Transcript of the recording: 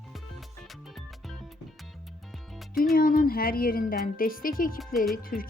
Dünyanın her yerinden destek ekipleri Türkiye.